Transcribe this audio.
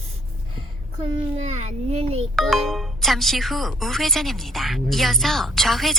그러면 안 이건. 잠시 후 우회전입니다. 이어서 좌회전.